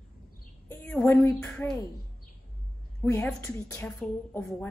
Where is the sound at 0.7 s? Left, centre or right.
Centre.